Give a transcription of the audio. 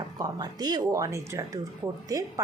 কমাতে ও অনিদ্রা দূর করতে।